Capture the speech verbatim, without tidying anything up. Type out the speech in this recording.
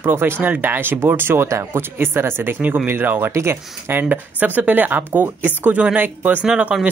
Professional dashboard show होता है, कुछ इस तरह से देखने को मिल रहा होगा, ठीक है। एंड सबसे पहले आपको इसको जो है ना एक पर्सनल अकाउंट में।